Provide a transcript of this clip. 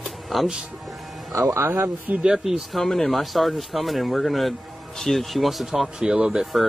I have a few deputies coming and my sergeant's coming, and we're gonna. She wants to talk to you a little bit further.